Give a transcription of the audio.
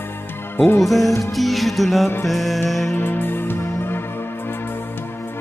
Au vertige de l'appel.